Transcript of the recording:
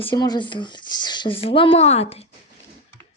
Може зламати.